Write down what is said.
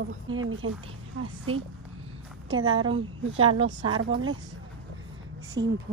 Miren, mi gente, así quedaron ya los árboles sin.